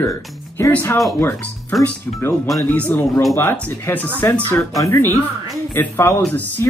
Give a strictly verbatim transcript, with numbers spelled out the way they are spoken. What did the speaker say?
Here's how it works. First, you build one of these little robots. It has a sensor underneath. It follows a series.